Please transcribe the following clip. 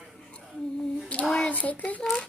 You want to take this off?